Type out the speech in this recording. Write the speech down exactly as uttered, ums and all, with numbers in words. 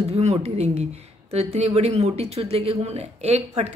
भी मोटी रहेंगी। तो इतनी बड़ी मोटी चूत लेके घूमने, एक फटका।